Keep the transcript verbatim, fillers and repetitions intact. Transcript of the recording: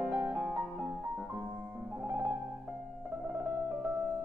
(no speech)